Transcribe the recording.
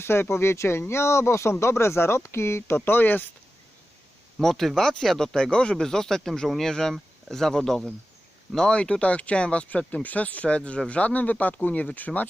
Sobie powiecie, nie, bo są dobre zarobki, to to jest motywacja do tego, żeby zostać tym żołnierzem zawodowym. No i tutaj chciałem Was przed tym przestrzec, że w żadnym wypadku nie wytrzymacie.